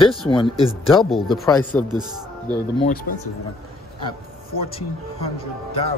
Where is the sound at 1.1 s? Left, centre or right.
Centre.